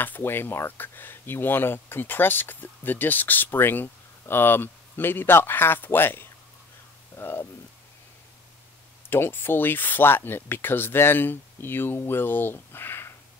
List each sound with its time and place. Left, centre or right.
0.0 s speech: left
9.1 s speech: left